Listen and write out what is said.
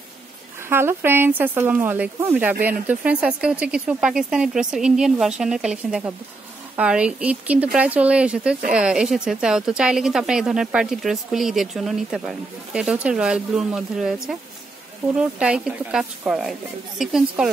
Hello friends, আসসালামু আলাইকুম। আমি রাবেয়া নূর। তো ফ্রেন্ডস, আজকে হচ্ছে কিছু পাকিস্তানি ড্রেসের ইন্ডিয়ান ভার্সনের কালেকশন দেখাবো। আর ঈদ কিন্তু প্রায় চলে এসেছে, তো চাইলে কিন্তু আপনি এই ধরনের পার্টি ড্রেসগুলি ঈদের জন্য নিতে পারেন। এটা হচ্ছে রয়্যাল ব্লুর মধ্যে রয়েছে, পুরোটাই কিন্তু কাজ করা, সিকোয়েন্স করা।